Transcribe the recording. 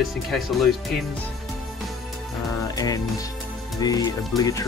Just in case I lose pins, and the obligatory.